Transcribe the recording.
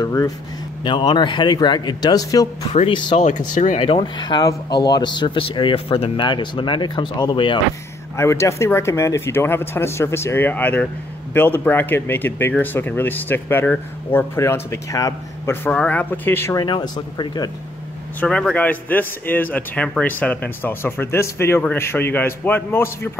The roof. Now on our headache rack, it does feel pretty solid considering I don't have a lot of surface area for the magnet. So the magnet comes all the way out. I would definitely recommend if you don't have a ton of surface area, either build a bracket, make it bigger so it can really stick better, or put it onto the cab. But for our application right now, it's looking pretty good. So remember guys, this is a temporary setup install. So for this video, we're going to show you guys what most of you